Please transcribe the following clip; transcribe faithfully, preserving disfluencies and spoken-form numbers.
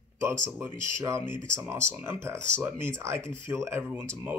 Bugs the living shit out of me because I'm also an empath. So that means I can feel everyone's emotions.